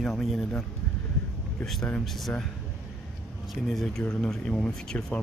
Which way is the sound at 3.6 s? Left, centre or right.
Centre.